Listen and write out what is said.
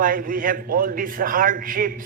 Why we have all these hardships.